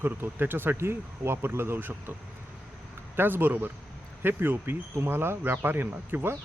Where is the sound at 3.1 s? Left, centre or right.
Right.